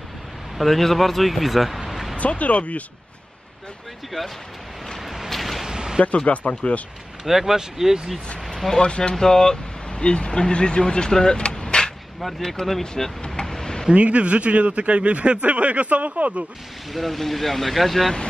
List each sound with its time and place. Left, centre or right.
0.6 s speech: centre
2.1 s speech: left
5.3 s a sound: centre
5.7 s a sound: centre
6.2 s speech: left
7.2 s speech: centre
8.5 s speech: centre
8.8 s speech: left
9.1 s speech: centre
9.9 s speech: left
12.9 s vehicle: centre
13.9 s speech: right
16.9 s speech: centre